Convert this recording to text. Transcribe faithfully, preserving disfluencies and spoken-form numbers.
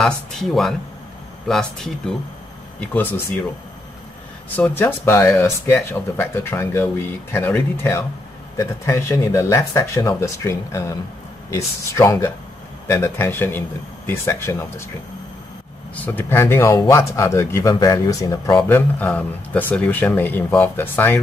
Plus T one plus T two equals to zero. So just by a sketch of the vector triangle, we can already tell that the tension in the left section of the string, um, is stronger than the tension in the, this section of the string. So depending on what are the given values in the problem, um, the solution may involve the sine